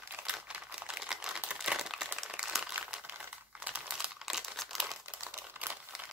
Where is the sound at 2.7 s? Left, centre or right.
Right.